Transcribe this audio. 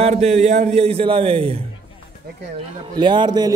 Arde, de arde, dice la bella. Le arde, le